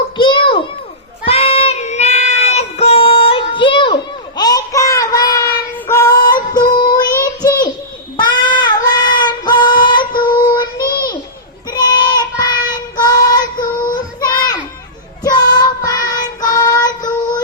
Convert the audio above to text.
Q, 50 गो जीव, 51 गो सुईची, 52 गो सुनी, 53 गो Susan, 54 गो.